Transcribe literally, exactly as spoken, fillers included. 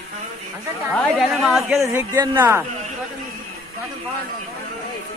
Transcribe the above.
ভাই ডানে মাছ গেছে, ঝিক দেন না।